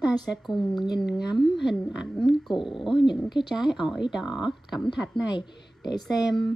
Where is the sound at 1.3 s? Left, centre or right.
Centre.